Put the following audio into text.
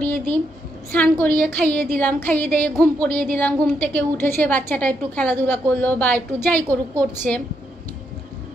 দিই, স্নান করিয়ে খাইয়ে দিলাম, খাইয়ে দিয়ে ঘুম পড়িয়ে দিলাম। ঘুম থেকে উঠে সে বাচ্চাটা একটু খেলাধুলা করলো বা একটু যাই করুক করছে।